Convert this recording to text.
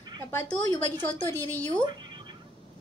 Lepas tu you bagi contoh diri you.